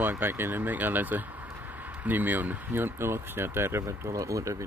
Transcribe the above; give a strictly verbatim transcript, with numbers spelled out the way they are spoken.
Vaan kaikille, meikäläisen nimi on Jontte Loks ja tervetuloa uuteen.